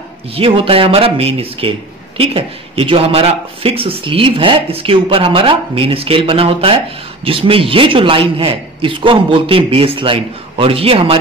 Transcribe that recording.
ये होता है हमारा मेन स्केल, ठीक है। ये जो हमारा फिक्स स्लीव है इसके ऊपर हमारा मेन स्केल बना होता है, जिसमें ये जो लाइन है इसको हम बोलते हैं बेस लाइन, और ये हमारी।